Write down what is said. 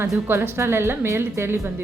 ಅದು ಕೊಲೆಸ್ಟ್ರಾಲ್ ಎಲ್ಲ ಮೇಲೆ ತೇಲಿ ಬಂದಿತ್ತು.